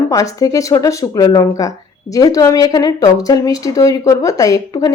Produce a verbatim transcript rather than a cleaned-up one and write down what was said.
পাঁচ থেকে ছটা শুকনো লঙ্কা। যেহেতু আমি এখানে টক ঝাল মিষ্টি তৈরি করব, তাই একটুখানি।